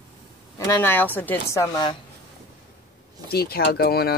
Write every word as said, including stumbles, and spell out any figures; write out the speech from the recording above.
And then I also did some uh, decal going on.